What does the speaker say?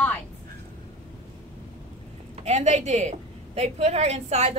Lines. And they did. They put her inside the